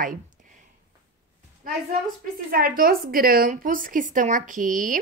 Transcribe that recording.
Nós vamos precisar dos grampos que estão aqui.